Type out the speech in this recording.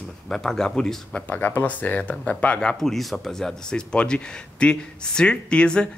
Vai pagar por isso, vai pagar pela seta, vai pagar por isso, rapaziada. Vocês podem ter certeza.